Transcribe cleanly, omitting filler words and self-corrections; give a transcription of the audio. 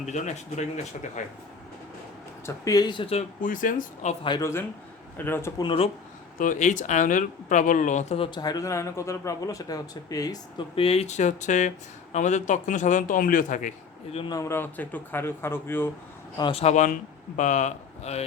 বিজারণ দুটো কিন্তু একসাথে হয়। আচ্ছা, পিএইচ হচ্ছে পুইসেন্স অফ হাইড্রোজেন, এটা হচ্ছে পূর্ণরূপ। তো এইচ আয়নের প্রাবল্য, অর্থাৎ হচ্ছে হাইড্রোজেন আয়নের কতটা প্রাবল্য সেটা হচ্ছে পিএইচ। তো পিএইচ হচ্ছে আমাদের ত্বক কিন্তু সাধারণত অম্লীয় থাকে, এই জন্য আমরা হচ্ছে একটু ক্ষারকীয় সাবান বা